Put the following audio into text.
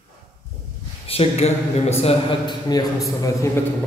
شقة بمساحة 135 متر.